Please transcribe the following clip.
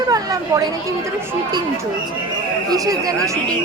পারলাম পরে নাকি ভিতরে শুটিং চলছে, কিসের জানি শুটিং।